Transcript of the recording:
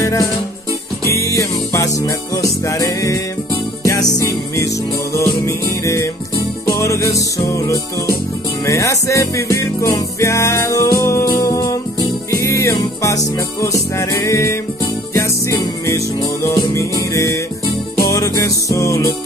Y en paz me acostaré y así mismo dormiré, porque solo tú me haces vivir confiado. Y en paz me acostaré y así mismo dormiré, porque solo